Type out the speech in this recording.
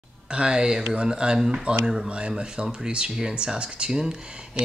Hi everyone, I'm Anand Ramai. I'm a film producer here in Saskatoon.